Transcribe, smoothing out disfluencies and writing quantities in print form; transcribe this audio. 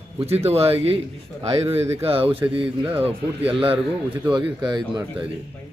ಉಚಿತವಾಗಿ ಆಯುರ್ವೇದಿಕ ಔಷಧಿಯಿಂದ ಪೂರ್ತಿ ಎಲ್ಲರಿಗೂ ಉಚಿತವಾಗಿ ಇದು ಮಾಡ್ತಾಯಿದ್ದೀವಿ.